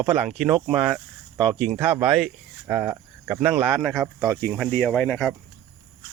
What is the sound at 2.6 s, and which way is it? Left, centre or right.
Cricket, centre.